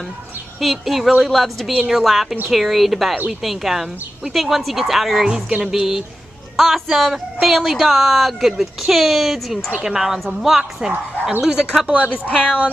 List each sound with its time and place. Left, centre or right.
0.6 s a woman's voice: centre
9.7 s a woman's voice: right
9.9 s a woman's voice: centre
12.3 s a woman's voice: left